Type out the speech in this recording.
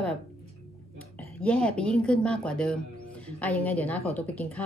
แบบ แย่ไปยิ่งขึ้นมากกว่าเดิม อ่ะยังไงเดี๋ยวน้าขอตัวไปกินข้าว